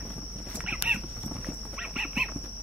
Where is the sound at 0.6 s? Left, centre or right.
Right.